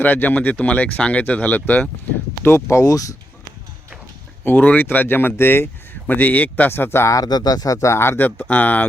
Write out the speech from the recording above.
राज्यामध्ये तुम्हाला एक सांगायचं झालं तर तो पाऊस उर्वरित राज्यामध्ये म्हणजे एक तासाचा, अर्धा तासाचा, अर्ध्या.